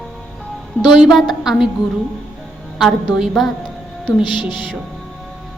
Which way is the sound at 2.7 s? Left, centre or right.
Centre.